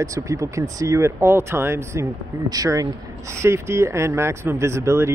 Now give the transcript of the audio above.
So people can see you at all times, ensuring safety and maximum visibility.